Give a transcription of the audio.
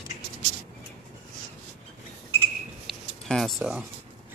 Has